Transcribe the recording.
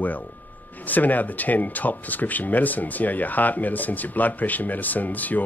Well. 7 out of the 10 top prescription medicines, your heart medicines, your blood pressure medicines, your